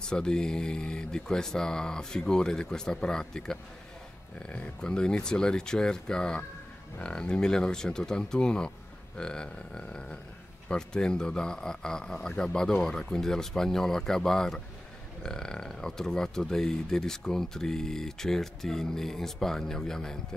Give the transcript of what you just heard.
Di questa figura e di questa pratica. Quando inizio la ricerca nel 1981, partendo da Accabadora, quindi dallo spagnolo acabar, ho trovato dei riscontri certi in Spagna, ovviamente.